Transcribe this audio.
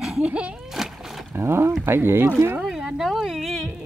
Đó, phải vậy chứ. Ơi, anh ơi.